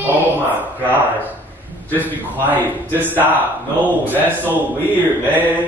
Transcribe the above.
Oh my gosh. Just be quiet. Just stop. No, that's so weird, man.